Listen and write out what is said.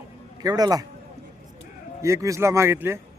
केवढ्याला? 21ला मागितले.